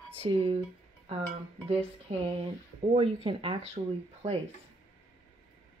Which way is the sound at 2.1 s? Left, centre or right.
Right.